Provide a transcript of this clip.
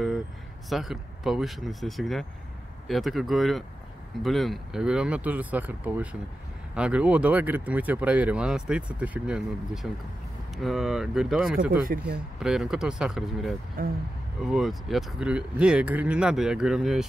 Сахар повышенный, вся фигня. Я такой говорю, блин, я говорю, у меня тоже сахар повышенный. Она говорит, о, давай, говорит, мы тебя проверим. Она стоит с этой фигней, ну, девчонка. Говорит, давай мы тебя тоже проверим, который сахар измеряет. Вот, я такой говорю, не, я говорю, не надо, я говорю, у меня еще